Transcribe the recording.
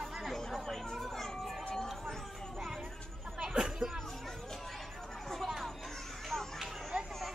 โยนลงไปอย่างนี้ก็ได้ ไปหาที่มัน